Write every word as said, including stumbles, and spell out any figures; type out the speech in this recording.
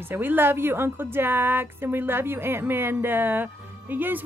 So we love you, Uncle Dax, and we love you, Aunt Manda. Yes,